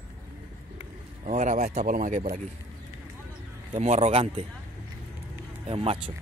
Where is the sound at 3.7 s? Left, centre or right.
Right.